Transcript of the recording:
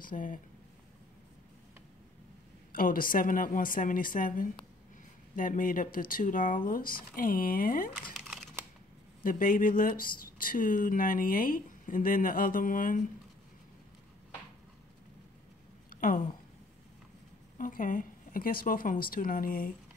That? Oh, the 7 Up 177. That made up the $2. And the Baby Lips $2.98. And then the other one. Oh, okay. I guess both of them was $2.98.